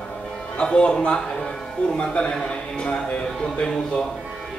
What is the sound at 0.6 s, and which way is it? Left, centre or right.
Speech, centre.